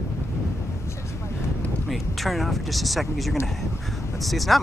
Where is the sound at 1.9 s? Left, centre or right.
Centre.